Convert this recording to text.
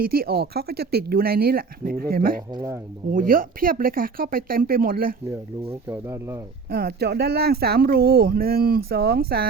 มีที่ออกเขาก็จะติดอยู่ในนี้แหละ รูต้อง เห็นไหม เจาะข้างล่างบอก โอ้เยอะเพียบเลยค่ะ เข้าไปเต็มไปหมดเลย เนี่ยรูต้องเจาะด้านล่าง เจาะด้านล่างสามรูหนึ่งสองสา